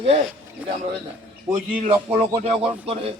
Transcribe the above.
এটা আমরা কইছি লক্ষ লক্ষ টাকা খরচ করে।